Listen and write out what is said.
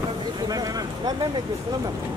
Ma'am, ma'am, एक minute, चलो ma'am.